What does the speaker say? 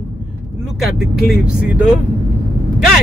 Look at the clips. Guys.